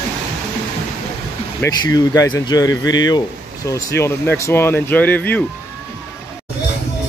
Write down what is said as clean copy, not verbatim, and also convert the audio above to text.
Make sure you guys enjoy the video. So see you on the next one. Enjoy the view.